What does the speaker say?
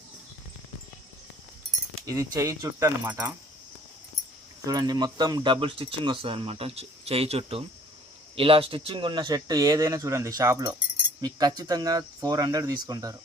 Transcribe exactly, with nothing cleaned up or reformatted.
ఇది చెయ్యి చుట్టూ అనమాట. చూడండి, మొత్తం డబుల్ స్టిచ్చింగ్ వస్తుంది అనమాట చెయ్యి చుట్టూ. ఇలా స్టిచ్చింగ్ ఉన్న షర్ట్ ఏదైనా చూడండి షాప్లో, మీకు ఖచ్చితంగా ఫోర్ హండ్రెడ్ తీసుకుంటారు.